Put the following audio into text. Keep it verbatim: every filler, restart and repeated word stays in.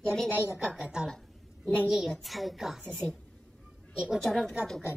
Giờ lên đây là có cái tao là nên như có chơi cỏ sự sự. Thì tôi cho nó có tụ.